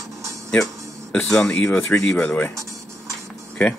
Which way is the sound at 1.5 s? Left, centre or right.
Centre.